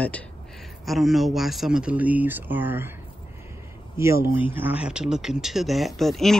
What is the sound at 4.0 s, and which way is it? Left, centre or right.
Speech, centre.